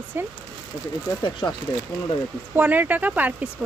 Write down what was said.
এটা আছে 180 টাকা, 15 টাকা পিস। 15 টাকা পার পিস।